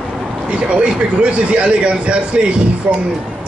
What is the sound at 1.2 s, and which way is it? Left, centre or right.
Speech, right.